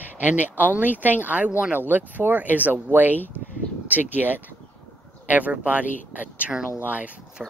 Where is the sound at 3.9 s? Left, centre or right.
Right.